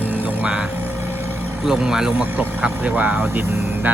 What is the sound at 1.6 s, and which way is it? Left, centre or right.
Speech, centre.